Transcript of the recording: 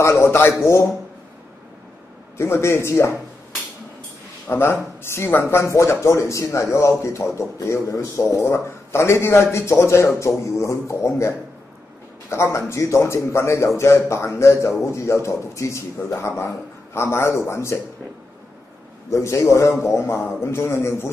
大鑼大鼓，點會俾你知啊？係咪啊？私運軍火入咗嚟先啊！如果勾結台獨，屌你都傻噶嘛！但呢啲咧，啲左仔又造謠去講嘅，搞民主黨政棍咧，又走去扮咧，就好似有台獨支持佢嘅，下晚下晚喺度揾食，累死個香港嘛！咁中央政府。